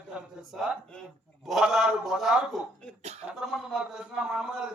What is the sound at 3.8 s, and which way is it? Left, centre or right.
Speech, centre.